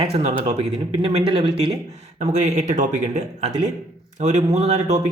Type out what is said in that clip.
Maths എന്ന് പറയുന്ന topic ഇതിന്. പിന്നെ മെന്റൽ എബിലിറ്റിയിൽ നമുക്ക് 8 ടോപ്പിക് ഉണ്ട്. അതിൽ ഒരു 3-4 ടോപ്പിക്.